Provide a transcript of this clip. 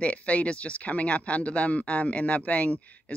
That feed is just coming up under them, and they're being as